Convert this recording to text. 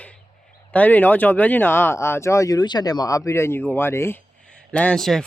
ဒါတွေနော်ကျွန်တော်ပြောချင်တာကကျွန်တော် YouTube channel မှာအားပေးတဲ့ညီကိုပါတွေ like share.